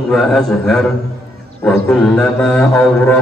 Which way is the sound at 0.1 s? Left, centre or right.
Centre.